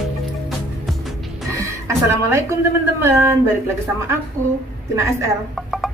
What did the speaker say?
Assalamualaikum teman-teman, balik lagi sama aku, Tina SL.